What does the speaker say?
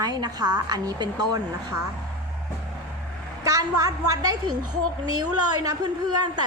นะคะ อันนี้เป็นต้นนะคะ การวัดวัดได้ถึง 6 นิ้วเลยนะเพื่อนๆแต่